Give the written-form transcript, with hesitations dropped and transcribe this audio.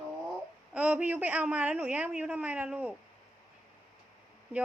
เออพี่ยุไปเอามาแล้วหนูแย่งพี่ยุทำไมล่ะลูก